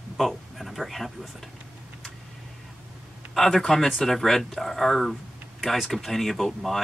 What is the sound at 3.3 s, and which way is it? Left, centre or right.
Speech, centre.